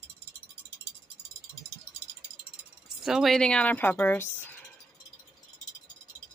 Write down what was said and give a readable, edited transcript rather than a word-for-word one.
Still waiting on our peppers.